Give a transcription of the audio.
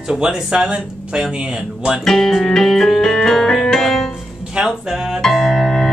So 1 is silent, play on the end. 1 and 2 and 3 and 4 and 1. Count that.